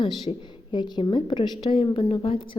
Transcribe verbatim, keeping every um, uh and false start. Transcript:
Наші, як і ми прощаємо винуватцям.